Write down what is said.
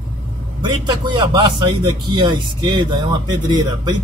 Brita Cuiabá, saída aqui à esquerda, é uma pedreira.